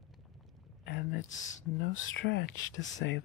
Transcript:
And it's no stretch to say.